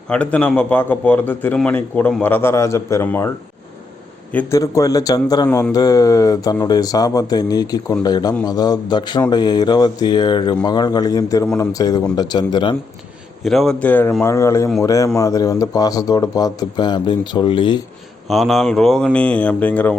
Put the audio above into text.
அடுத்து நம்ம பார்க்க போகிறது திருமணிக்கூடம் வரதராஜ பெருமாள். இத்திருக்கோயிலில் சந்திரன் தன்னுடைய சாபத்தை நீக்கி கொண்ட இடம். அதாவது தக்ஷனுடைய 27 மகள்களையும் திருமணம் செய்து கொண்ட சந்திரன் 27 மகள்களையும் ஒரே மாதிரி பாசத்தோடு பார்த்துப்பேன் அப்படின்னு சொல்லி, ஆனால் ரோகிணி அப்படிங்கிற